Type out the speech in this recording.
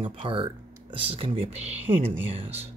Apart. This is going to be a pain in the ass.